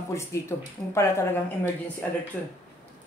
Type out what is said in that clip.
Pulis dito. Yung pala talagang emergency alert yun.